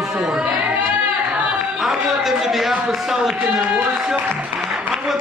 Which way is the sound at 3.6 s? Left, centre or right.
Right.